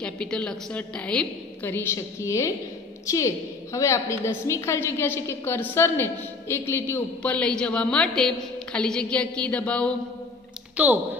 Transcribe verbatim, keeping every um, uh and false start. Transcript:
Capital અક્ષર type કરી શકીએ છીએ. હવે આપણી દસમી ખાલી જગ્યા છે કે કર્સરને એક લીટી ઉપર લઈ જવા માટે ખાલી જગ્યા કી દબાવો. તો.